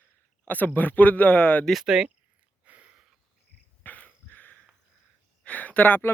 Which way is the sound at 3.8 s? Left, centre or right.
Left.